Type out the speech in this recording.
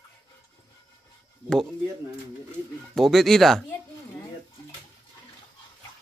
Bố cũng biết mà, biết ít. Bố biết ít à? Biết.